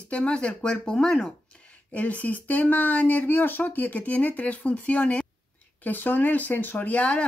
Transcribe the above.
Sistemas del cuerpo humano. El sistema nervioso, que tiene tres funciones, que son el sensorial,